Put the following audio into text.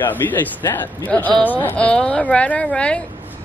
Got BJ snap. BJ Uh-oh, oh, all right, all right.